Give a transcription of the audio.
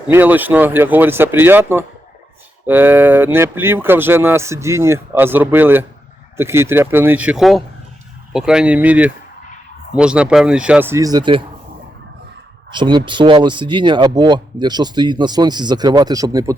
Мелочно, як говориться, приятно. Не плівка вже на сидінні, а зробили такий тряпляний чехол. По крайній мірі, можна певний час їздити, щоб не псувало сидіння, або якщо стоїть на сонці, закривати, щоб не.